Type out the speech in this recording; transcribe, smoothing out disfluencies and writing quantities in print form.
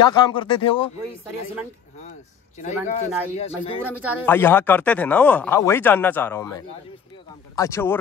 क्या काम करते थे वो? वही सरिया सीमेंट। हाँ, सीमेंट चिनाई, मजदूर हैं बेचारे। यहाँ करते थे ना वो। हाँ, वही जानना चाह रहा हूँ मैं। अच्छा, वो।